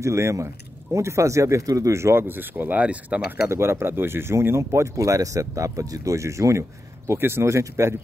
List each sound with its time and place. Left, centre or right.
0.0 s speech: right; by 3.3 s centre
3.4 s speech: right